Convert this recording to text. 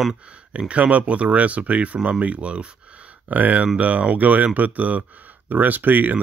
And come up with a recipe for my meatloaf. And I'll go ahead and put the recipe in the